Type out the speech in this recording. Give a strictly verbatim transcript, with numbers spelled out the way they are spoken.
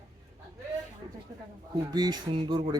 খুবই সুন্দর করে।